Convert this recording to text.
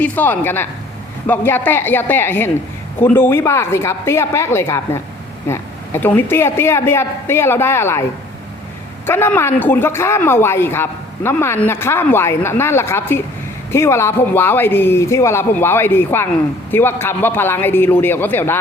ที่ซ่อนกันอะ บอกอย่าแตะอย่าแตะเห็น คุณดูวิบากสิครับ เตี้ยแป๊กเลยครับเนี่ยไอ้ตรงนี้เตี้ยเตี้ยเตี้ยเตี้ยเราได้อะไร ก็น้ำมันคุณก็ข้ามมาไวครับ น้ำมันนะข้ามไวนั่นแหละครับ ที่เวลาผมว้าวไอดี ที่เวลาผมว้าวไอดีควังที่ว่าคำว่าพลังไอดีรูเดียวก็เสียวได้